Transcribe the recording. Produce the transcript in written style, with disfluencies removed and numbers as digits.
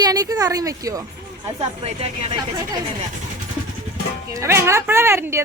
ബിരിയാണിക്ക് കറിയും വെക്കുവോ? അത് സെപ്പറേറ്റ് ആക്കിയാണ്. അപ്പൊ ഞങ്ങളെപ്പോഴാ വരണ്ടത്?